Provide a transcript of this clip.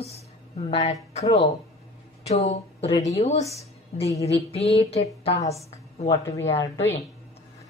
Macro to reduce the repeated task what we are doing.